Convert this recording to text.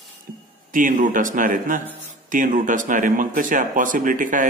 तीन रूट असणार आहेत ना, तीन रूट असणार आहे. मग कशा पॉसिबिलिटी काय?